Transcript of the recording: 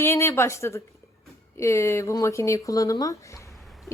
Yeni başladık bu makineyi kullanıma.